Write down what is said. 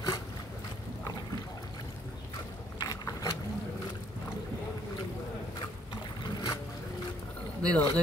呢度。